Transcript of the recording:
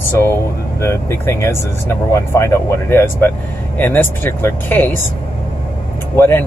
So the big thing is number one, find out what it is. But in this particular case, what ended